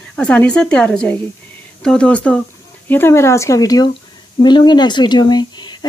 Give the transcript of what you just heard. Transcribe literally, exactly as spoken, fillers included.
आसानी से तैयार हो जाएगी। तो दोस्तों ये था मेरा आज का वीडियो, मिलूंगी नेक्स्ट वीडियो में।